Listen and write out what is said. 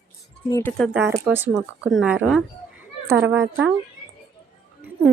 నీటితో దారిపోసి మొక్కుకున్నారు. తర్వాత.